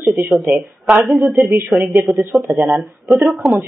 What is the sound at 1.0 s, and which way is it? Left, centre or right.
A woman's voice, centre.